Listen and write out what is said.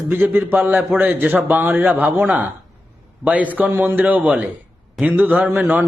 বিজেপির পাল্লায় পড়ে যেসব বাঙালিরা ভাবো না, বা ইসকন মন্দিরেও বলে হিন্দু ধর্মে নন।